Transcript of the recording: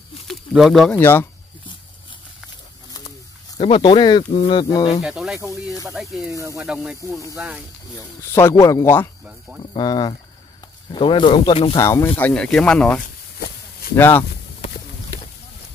Được được đấy nhờ. Thế mà tối nay tối nay không đi bắt ếch thì ngoài đồng này cua cũng ra nhiều. Soi cua là cũng có. Vâng, có. À, tối nay đội ông Tuân ông Thảo mới Thành lại kiếm ăn rồi. Nha.